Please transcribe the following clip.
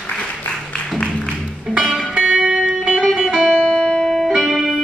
(no speech)